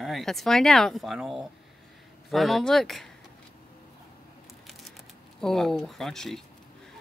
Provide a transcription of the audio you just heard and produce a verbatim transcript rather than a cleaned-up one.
All right. Let's find out. Final verdict. Final look. Oh. Crunchy.